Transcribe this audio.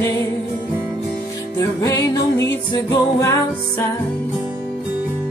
There ain't no need to go outside.